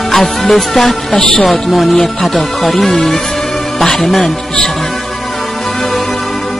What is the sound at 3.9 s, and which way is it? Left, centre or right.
Speech, centre.